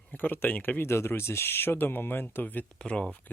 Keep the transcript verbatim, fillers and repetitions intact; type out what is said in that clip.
Коротеньке відео, друзі, щодо моменту відправки.